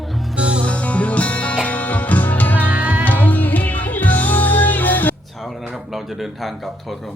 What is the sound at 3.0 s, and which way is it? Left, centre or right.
Music, left.